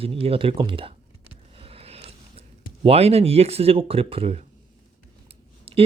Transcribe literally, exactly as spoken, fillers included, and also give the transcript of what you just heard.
이해가 될 겁니다. y는 이엑스제곱 그래프를.